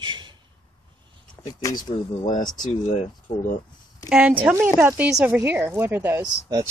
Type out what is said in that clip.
I think these were the last two that I pulled up. And tell me about these over here. What are those?